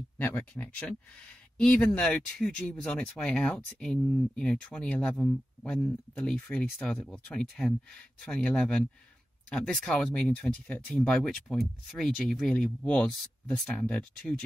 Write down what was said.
network connection. Even though 2G was on its way out in, you know, 2011 when the Leaf really started, well, 2010, 2011. This car was made in 2013, by which point 3G really was the standard. 2G